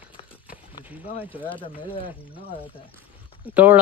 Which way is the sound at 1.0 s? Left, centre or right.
Centre.